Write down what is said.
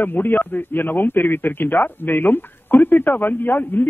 முடியாது எனவும் தெரிவித்திருக்கின்றார். மேலும் குறிப்பிட்ட வங்கியால் இந்திய